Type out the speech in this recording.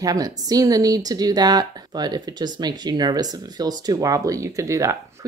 Haven't seen the need to do that, but if it just makes you nervous, if it feels too wobbly, you could do that.